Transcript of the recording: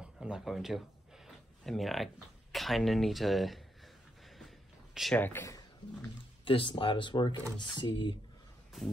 I'm not going to. I mean, I kind of need to check this lattice work and see.